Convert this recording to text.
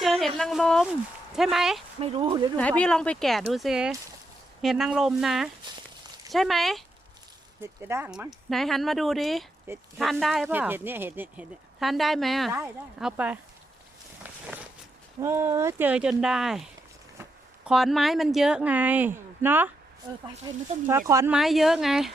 เจอเห็ดนางรมใช่ไหม ไม่รู้เดี๋ยวดู ไหนพี่ลองไปแกะดูซิเห็ดนางรมนะ ใช่ไหม เห็ดกระด้างมั้ง ไหนหันมาดูดิ เห็ด ทานได้เปล่า เห็ดเนี่ยเห็ดเนี่ยเห็ดเนี่ย ทานได้ไหมอ่ะ ได้ได้ เอาไป เออ เจอจนได้ ขอนไม้มันเยอะไง เนาะ เออไปไปมันต้องมี เพราะขอนไม้เยอะไง